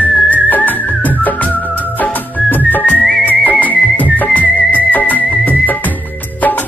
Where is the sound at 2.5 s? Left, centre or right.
Left.